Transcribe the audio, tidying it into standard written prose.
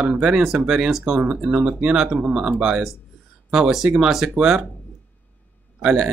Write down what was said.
Variance variance كون انهم اثنيناتهم هم unbiased، فهو sigma square على.